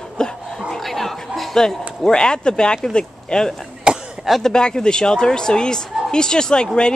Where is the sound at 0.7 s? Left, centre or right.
Centre.